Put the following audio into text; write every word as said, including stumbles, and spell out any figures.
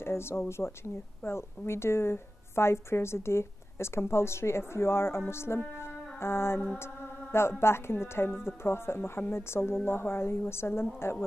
Is always watching you. Well, we do five prayers a day. It's compulsory if you are a Muslim, and that back in the time of the Prophet Muhammad sallallahu alaihi wasallam, it was.